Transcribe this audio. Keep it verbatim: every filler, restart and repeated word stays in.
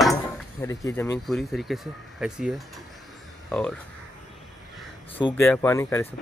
ये देखिए ज़मीन पूरी तरीके से ऐसी है और सूख गया पानी, कल इसमें।